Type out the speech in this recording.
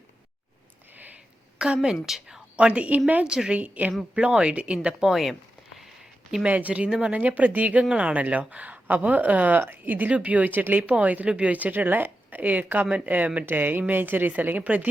Comment on the imagery employed in the poem. Imagery എന്ന് പറഞ്ഞു കഴിഞ്ഞാൽ പ്രതീകങ്ങളാണല്ലോ. അപ്പോൾ ഇതിലുപയോഗിച്ചിട്ടുള്ള, ഈ പോയത്തിൽ ഉപയോഗിച്ചിട്ടുള്ള മറ്റേ ഇമേജറീസ് അല്ലെങ്കിൽ.